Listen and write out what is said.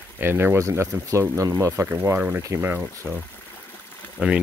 And there wasn't nothing floating on the motherfucking water when it came out, so. I mean,